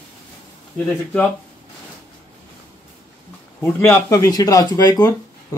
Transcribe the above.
ये देख सकते हो आप, हुड में आपका विंडशील्ड आ चुका है एक और।